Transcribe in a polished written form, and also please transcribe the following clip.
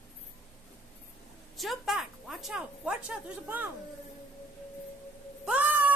Jump back! Watch out! Watch out! There's a bomb! Bomb!